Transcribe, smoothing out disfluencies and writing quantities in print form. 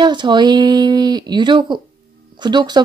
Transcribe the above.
저희 유료 구독.